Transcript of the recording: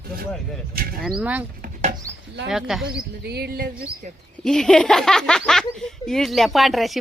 आणि मग हो का? बघितलं ते इडल्याच दिसतात. इडल्या पांढऱ्याशी.